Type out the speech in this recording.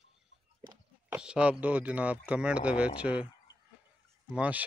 سب دوست جناب کمنٹ دے وچ۔ ماشاء۔